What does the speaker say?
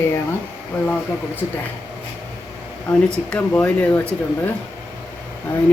ചെയ്യണം. വെള്ളമൊക്കെ കുടിച്ചിട്ടേ. അവന് ചിക്കൻ ബോയിൽ ചെയ്ത് വെച്ചിട്ടുണ്ട്. അതിന്.